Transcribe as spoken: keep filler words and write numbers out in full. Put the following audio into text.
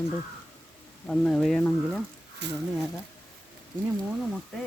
കൊണ്ട് വന്ന് വീണെങ്കിലും അതുകൊണ്ട് ഞാൻ ഇനി മൂന്ന് മുട്ട.